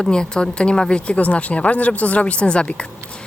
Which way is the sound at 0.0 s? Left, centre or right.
Centre.